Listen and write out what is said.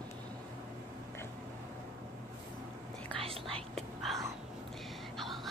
Do you guys like how I